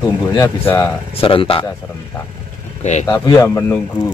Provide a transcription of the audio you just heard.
Tumbuhnya bisa serentak. Bisa serentak. Oke. Tapi ya menunggu.